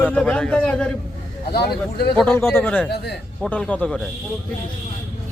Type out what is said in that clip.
এত বেড়ে গেছে। পটল কত করে? পটল কত করে?